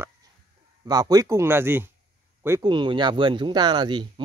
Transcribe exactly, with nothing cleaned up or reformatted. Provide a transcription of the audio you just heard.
Và cuối cùng là gì? Cuối cùng của nhà vườn chúng ta là gì?